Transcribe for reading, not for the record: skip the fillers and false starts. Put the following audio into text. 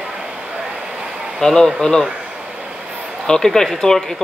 Hello, hello. Okay guys, it worked. It